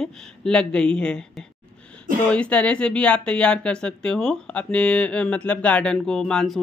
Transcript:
लग गई है। तो इस तरह से भी आप तैयार कर सकते हो अपने मतलब गार्डन को मानसून।